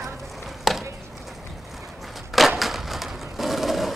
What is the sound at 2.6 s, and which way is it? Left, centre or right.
Crushing, centre.